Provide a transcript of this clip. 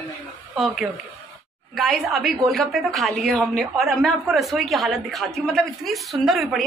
Okay okay guys, अभी गोलगप्पे तो खा लिए हमने और अब मैं आपको रसोई की हालत दिखाती हूँ। मतलब इतनी सुंदर हुई पड़ी।